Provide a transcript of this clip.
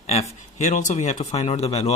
F. Here also we have to find out the value.